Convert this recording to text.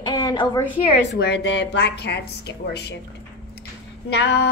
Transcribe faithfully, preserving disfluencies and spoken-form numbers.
And over here is where the black cats get worshipped. Now.